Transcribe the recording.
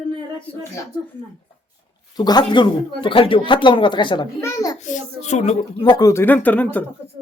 तू हात घेऊ नको, तू खाली ठेव, हात लावू नको आता कशाला. सोड नको, मोकळं होतोय नंतर नंतर.